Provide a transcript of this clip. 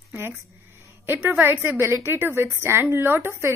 Next, it provides ability to withstand lot of